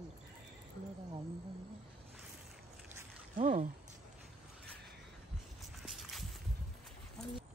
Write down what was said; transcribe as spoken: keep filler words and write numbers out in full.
फुलेर हाल्नु। हो।